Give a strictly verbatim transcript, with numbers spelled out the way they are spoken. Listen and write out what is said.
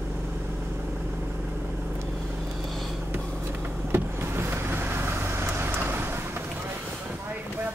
(no speech)